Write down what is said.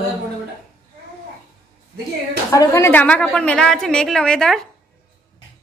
আর ওখানে জামা কাপড় মেলা আছে, মেঘলা ওয়েদার।